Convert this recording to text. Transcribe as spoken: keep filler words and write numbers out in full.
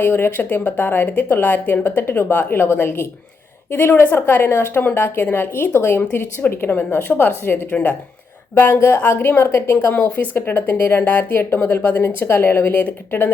ഒരു ലക്ഷത്തി എൺപത്തി ആറായിരത്തി തൊള്ളായിരത്തി എൺപത്തെട്ട് രൂപ ഇളവ് നൽകി. ഇതിലൂടെ സർക്കാരിന് നഷ്ടമുണ്ടാക്കിയതിനാൽ ഈ തുകയും തിരിച്ചു പിടിക്കണമെന്ന് ശുപാർശ ചെയ്തിട്ടുണ്ട്. Bank agri marketing cum office കെട്ടിടത്തിന്റെ രണ്ടായിരത്തി എട്ട് മുതൽ പതിനഞ്ച് കാലയളവിലെ കെട്ടിട.